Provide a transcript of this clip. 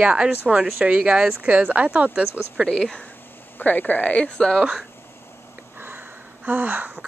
Yeah, I just wanted to show you guys because I thought this was pretty cray-cray, so. Oh,